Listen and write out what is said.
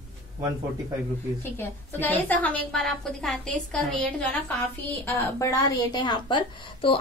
145 rupees. ठीक है, तो गाइस हम एक बार आपको दिखाते हैं इसका रेट जो है ना, काफी बड़ा रेट है यहाँ पर। तो।